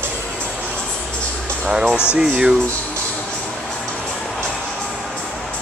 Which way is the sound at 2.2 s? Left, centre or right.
Centre.